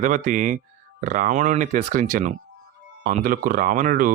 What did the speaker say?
వేదవతి రావణుని తిరస్కరించెను. అందులకు రావణుడు.